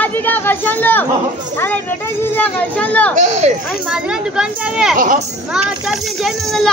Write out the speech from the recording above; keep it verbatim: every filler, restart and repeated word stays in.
बीघा करशन लो अरे बेटा जी करशन लो आणि माझ्या दुकान पे आवे मां सब जय मंगला।